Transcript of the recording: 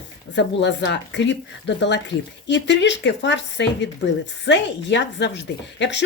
Забула за кріп, додала кріп. І трішки фарш цей відбили. Все як завжди. Якщо